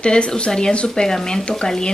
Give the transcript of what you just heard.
Ustedes usarían su pegamento caliente.